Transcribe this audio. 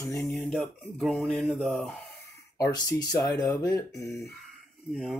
And then you end up growing into the RC side of it, and you know,